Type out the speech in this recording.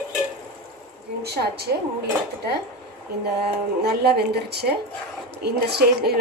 5 நிமிஷம் ஆச்சு, மூடி எடுத்துட்டேன். இந்த நல்லா வெந்துருச்சு. இந்த ஸ்டேஜ்.